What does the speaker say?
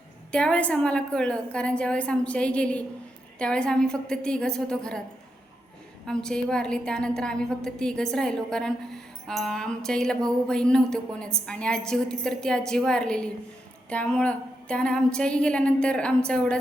त्यावेळेस आम्हाला कळलं, कारण ज्यावेळेस आमची आई गेली त्यावेळेस आम्ही फक्त तिघंच होतो घरात. आमची आई वारली त्यानंतर आम्ही फक्त तिघंच राहिलो, कारण आमच्या आईला भाऊ बहीण नव्हते कोणीच आणि आजी होती तर ती आजी वारलेली. त्यामुळं आमच्या आई गेल्यानंतर आमचा एवढा.